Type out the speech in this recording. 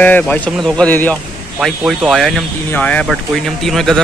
भाई सबने धोखा दे दिया भाई, कोई तो आया नहीं, हम तीन ही आए हैं, बट कोई नहीं, हम तीनों ही गधर।